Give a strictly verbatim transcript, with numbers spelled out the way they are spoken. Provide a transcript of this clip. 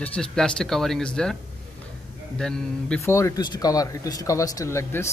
Just this plastic covering is there. Then before it used to cover, it used to cover still like this.